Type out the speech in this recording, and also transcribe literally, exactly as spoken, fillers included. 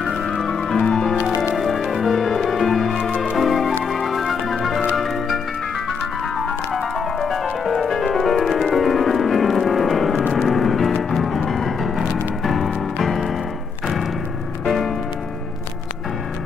(no speech)